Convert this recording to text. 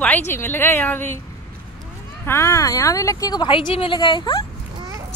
भाई जी मिल गए यहाँ भी। हाँ यहाँ भी लक्की को भाई जी मिल गए। हाँ।